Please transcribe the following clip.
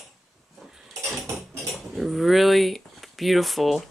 Really beautiful.